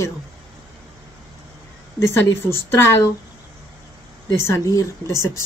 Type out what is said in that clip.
De salir frustrado, de salir decepcionado.